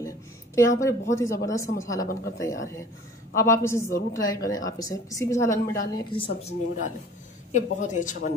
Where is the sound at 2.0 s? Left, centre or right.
Left.